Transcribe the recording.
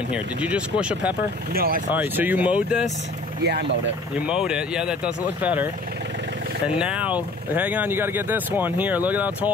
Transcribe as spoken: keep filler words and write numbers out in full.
Here, did you just squish a pepper? No, I All right, so you mowed this? Yeah, I mowed it. You mowed it. Yeah, that does look better. And now, hang on, you gotta get this one here. Look at how tall.